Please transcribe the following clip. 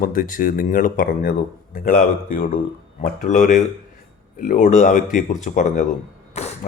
സംബന്ധിച്ച് നിങ്ങൾ പറഞ്ഞതും നിങ്ങൾ ആ വ്യക്തിയോട് മറ്റുള്ളവരോട് ആ വ്യക്തിയെക്കുറിച്ച് പറഞ്ഞതും.